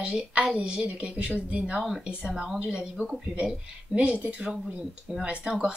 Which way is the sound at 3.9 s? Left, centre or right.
Right.